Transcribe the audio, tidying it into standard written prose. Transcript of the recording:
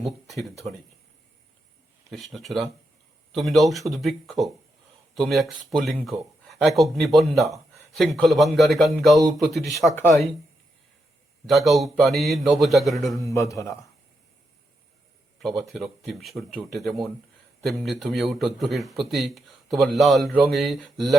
মুক্তির ধ্বনি। কৃষ্ণচূড়া, তুমি নৌষধ বৃক্ষ, তুমি এক স্ফুলিঙ্গ, এক অগ্নিবন্যা, শৃঙ্খল ভাঙ্গার গান গাও প্রতিটি শাখায়, জাগাও প্রাণী নবজাগরণের উন্মাদনা। প্রভাতে রক্তিম সূর্য উঠে যেমন, তেমনি তুমি উঠো দ্রোহের প্রতীক, তোমার লাল রঙে।